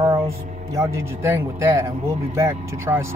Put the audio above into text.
Charles, y'all did your thing with that, and we'll be back to try some.